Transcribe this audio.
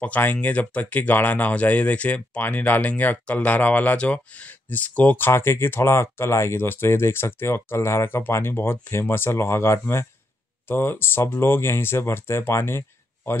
पकाएंगे जब तक कि गाढ़ा ना हो जाए। ये देखिए पानी डालेंगे अक्कल धारा वाला, जो जिसको खा के कि थोड़ा अक्कल आएगी दोस्तों। ये देख सकते हो अक्कल धारा का पानी बहुत फेमस है लोहाघाट में, तो सब लोग यहीं से भरते हैं पानी। और।